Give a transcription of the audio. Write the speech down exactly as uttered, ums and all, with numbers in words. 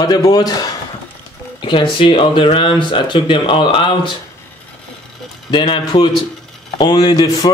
Motherboard, you can see all the RAMs, I took them all out. Then I put only the first.